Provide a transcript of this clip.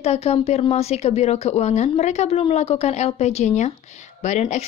Kita konfirmasi ke Biro Keuangan, mereka belum melakukan LPJ-nya. Badan